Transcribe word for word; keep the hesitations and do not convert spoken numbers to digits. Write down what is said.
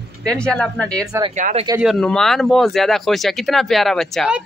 ते इंशाअल्लाह अपना ढेर सारा ख्याल रखे जी। और नुमान बहुत ज़्यादा खुश है, कितना प्यारा बच्चा।